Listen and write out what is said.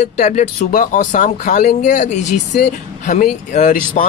एक टैबलेट सुबह और शाम खा लेंगे, जिससे हमें रिस्पॉन्स।